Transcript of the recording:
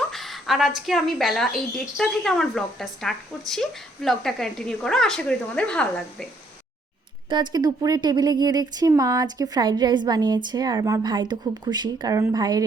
আর আজকে আমি বেলা এই 1:30 থেকে আমার ব্লগটা স্টার্ট করছি। ব্লগটা কন্টিনিউ করো, আশা করি তোমাদের ভালো লাগবে। তো আজকে দুপুরে টেবিলে গিয়ে দেখছি মা আজকে ফ্রাইড রাইস বানিয়েছে, আর আমার ভাই তো খুব খুশি, কারণ ভাইয়ের।